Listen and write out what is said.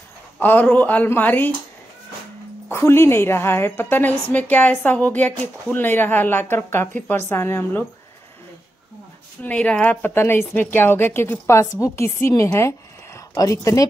और वो अलमारी खुल ही नहीं रहा है, पता नहीं उसमें क्या ऐसा हो गया कि खुल नहीं रहा। लाकर काफ़ी परेशान है हम लोग, खुल नहीं रहा, पता नहीं इसमें क्या हो गया, क्योंकि पासबुक इसी में है और इतने।